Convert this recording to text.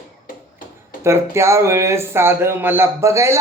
तर त्यावेळेस साधं मला बघायला.